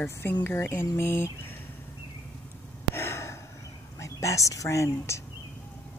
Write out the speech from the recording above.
Finger in me. My best friend.